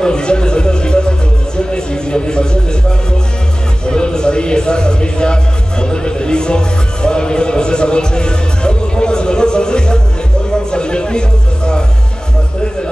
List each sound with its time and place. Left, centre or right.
0.0 s music: left
1.7 s speech: left
3.8 s a man's voice: left